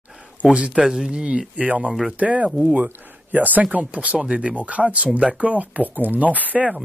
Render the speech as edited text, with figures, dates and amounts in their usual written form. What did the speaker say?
Aux États-Unis et en Angleterre, où il y a 50% des démocrates sont d'accord pour qu'on enferme.